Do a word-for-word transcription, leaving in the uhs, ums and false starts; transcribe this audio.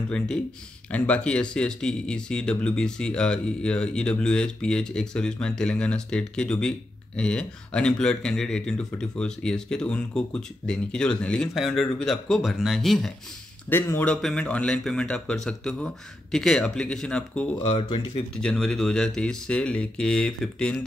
Twenty and बाकी S C S T E C W B C E W S P H ex serviceman Telangana state के जो भी ये unemployed candidate eighteen to forty four years के, तो उनको कुछ देने की जरूरत नहीं, लेकिन five hundred rupees आपको भरना ही है। Then mode of payment, online payment आप कर सकते हो, ठीक है। एप्लीकेशन आपको ट्वेंटी फिफ्थ जनवरी दो हज़ार तेईस से लेके फिफ्टीन।